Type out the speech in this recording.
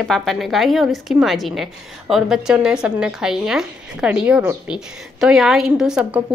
पापा ने खाई और इसकी माँ जी ने, और बच्चों ने सबने खाई है कढ़ी और रोटी। तो यहाँ इंदु सबको।